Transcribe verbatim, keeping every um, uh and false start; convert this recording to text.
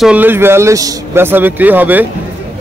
চল্লিশ বিয়াল্লিশ বেচা বিক্রি হবে।